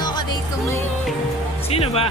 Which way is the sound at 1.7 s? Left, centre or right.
Centre.